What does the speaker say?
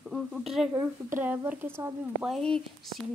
Trevor के साथ भी वही सीन।